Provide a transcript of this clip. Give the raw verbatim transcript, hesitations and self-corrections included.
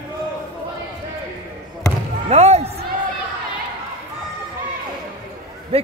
Nice!